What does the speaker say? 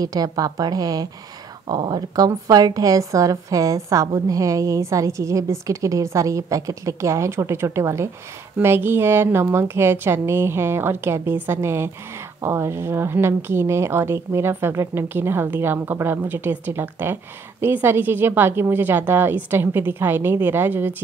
है, पापड़ है और कंफर्ट है, सर्फ है, साबुन है, यही सारी चीज़ें। बिस्किट के ढेर सारे ये पैकेट लेके आए हैं छोटे छोटे वाले। मैगी है, नमक है, चने हैं और क्या बेसन है और नमकीन है और एक मेरा फेवरेट नमकीन है हल्दीराम का, बड़ा मुझे टेस्टी लगता है। तो ये सारी चीज़ें, बाकी मुझे ज़्यादा इस टाइम पे दिखाई नहीं दे रहा है। जो जो।